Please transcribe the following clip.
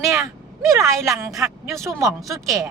แหน่ มีหลายหลังคักอยู่ซุหม่องซุแก่